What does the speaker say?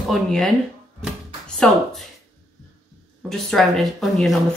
Onion, salt. I'm just throwing an onion on the